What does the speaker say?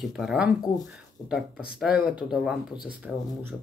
Типа рамку вот так поставила, туда лампу заставила мужа.